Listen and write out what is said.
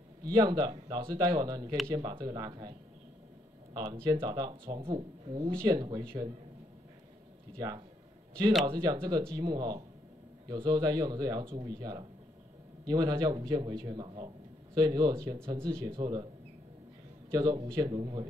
一样的，老师待会呢，你可以先把这个拉开，好，你先找到重复无限回圈，底下。其实老实讲，这个积木哈，有时候在用的时候也要注意一下啦，因为它叫无限回圈嘛，吼，所以你如果写程式写错了，叫做无限轮回。